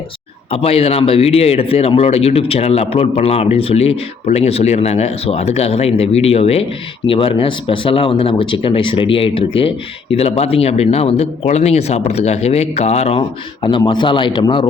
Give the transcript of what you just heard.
அப்பா இதை நம்ம வீடியோ எடுத்து நம்மளோட யூடியூப் சேனலில் அப்லோட் பண்ணலாம் அப்படின்னு சொல்லி பிள்ளைங்க சொல்லியிருந்தாங்க. ஸோ அதுக்காக தான் இந்த வீடியோவே. இங்கே பாருங்கள், ஸ்பெஷலாக வந்து நமக்கு chicken rice ready ஆகிட்டுருக்கு. இதில் பார்த்தீங்க அப்படின்னா வந்து குழந்தைங்க சாப்பிட்றதுக்காகவே காரம், அந்த மசாலா ஐட்டம்லாம்.